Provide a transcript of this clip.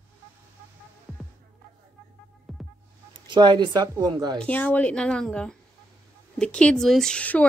Try this at home, guys. Can't hold it no longer. The kids will sure.